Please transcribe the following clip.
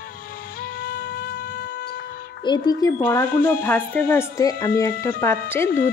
এদিকে বড়াগুলো ভাজতে ভাজতে আমি একটা পাত্রে দুধ